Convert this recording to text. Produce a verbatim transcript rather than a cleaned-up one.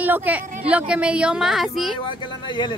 Lo que, lo que me dio más así. Igual que la Nayeli.